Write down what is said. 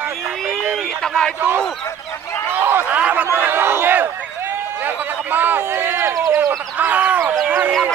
Di tengah itu. Lihat Kota Kembang. Lihat Kota Kembang.